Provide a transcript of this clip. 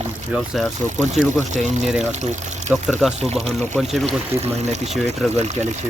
व्यवसाय असो, कोणत्याही गोष्ट, इंजिनिअरिंग असो, डॉक्टर का असो, भावांनो, कोणत्याही गोष्टीत मेहनतीशिवाय, स्ट्रगल केल्याशिवाय.